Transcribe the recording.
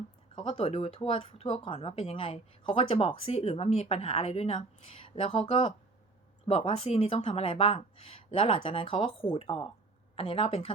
เขาก็ตรวจดูทั่วทั่วก่อนว่าเป็นยังไง เขาก็จะบอกซี่อื่นว่ามีปัญหาอะไรด้วยนะ แล้วเขาก็ บอกว่าซี่นี้ต้องทำอะไรบ้าง แล้วหลังจากนั้นเขาก็ขูดออก อันนี้เล่าเป็นขั้น